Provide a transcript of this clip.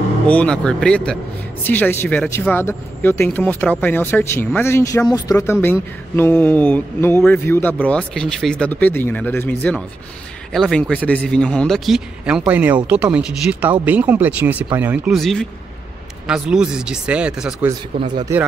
Ou na cor preta, se já estiver ativada, eu tento mostrar o painel certinho. Mas a gente já mostrou também no review da Bros que a gente fez da do Pedrinho, né, da 2019. Ela vem com esse adesivinho Honda aqui, é um painel totalmente digital, bem completinho esse painel, inclusive. As luzes de seta, essas coisas ficam nas laterais.